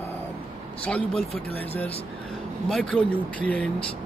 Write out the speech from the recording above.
soluble fertilizers, micronutrients.